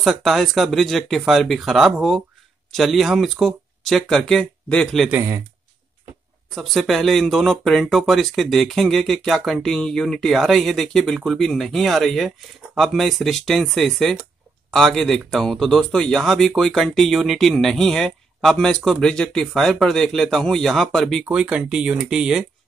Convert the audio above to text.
सकता है इसका ब्रिज रेक्टिफायर भी ख़राब हो। चलिए हम इसको चेक करके देख लेते हैं। सबसे पहले इन दोनों प्रिंटों पर इसके देखेंगे कि क्या कंटिन्यूटी आ रही है। देखिए बिल्कुल भी नहीं आ रही है। अब मैं इस रेजिस्टेंस से इसे आगे देखता हूं तो दोस्तों यहाँ भी कोई कंटिन्यूटी नहीं है। अब मैं इसको ब्रिज रेक्टिफायर पर देख लेता हूं, यहाँ पर भी कोई कंटिन्यूटी ये